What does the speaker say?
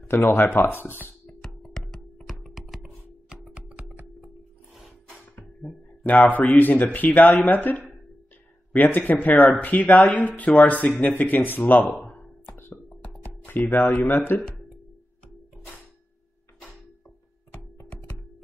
The null hypothesis. Now, if we're using the p-value method, we have to compare our p-value to our significance level. So, p-value method.